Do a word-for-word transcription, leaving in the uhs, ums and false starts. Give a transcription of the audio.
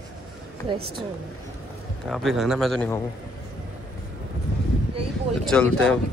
Restaurant. आप ही खाना, मैं तो नहीं खाऊंगा। तो चलते हैं।